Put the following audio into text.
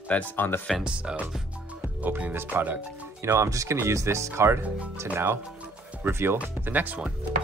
That's on the fence of opening this product. You know, I'm just gonna use this card to now reveal the next one.